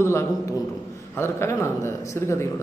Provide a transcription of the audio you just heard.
கூடுதலாகவும் தோன்றும். அதற்காக நான் அந்த சிறுகதைகளோட.